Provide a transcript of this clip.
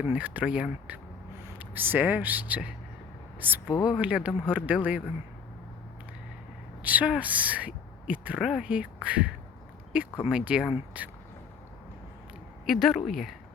Троянд, все ще з поглядом горделивим. Час і трагік, і комедіант, і дарує.